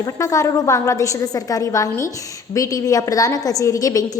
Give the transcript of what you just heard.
ಪ್ರತಿಭಟನಾಕಾರರು ಬಾಂಗ್ಲಾದೇಶದ ಸರ್ಕಾರಿ ವಾಹಿನಿ ಬಿಟಿವಿಯ ಪ್ರಧಾನ ಕಚೇರಿಗೆ ಬೆಂಕಿ.